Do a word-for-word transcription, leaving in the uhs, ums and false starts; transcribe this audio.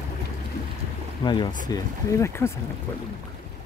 Nagyon szép. Egyre közelebb vagyunk.